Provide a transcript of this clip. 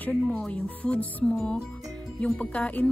Mo, yung foods mo, yung pagkain.